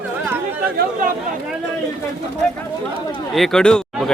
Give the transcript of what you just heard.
ए कडू. बघा.